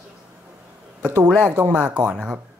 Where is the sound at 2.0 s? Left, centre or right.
Centre.